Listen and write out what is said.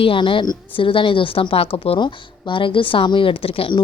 சிறுதானிய தோசை தான் பார்க்க போகிறோம். வரகு சாமையும் எடுத்திருக்கேன்.